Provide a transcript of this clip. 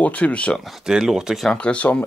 2000, det låter kanske som